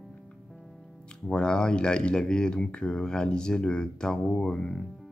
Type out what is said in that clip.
Voilà, il avait donc réalisé le tarot.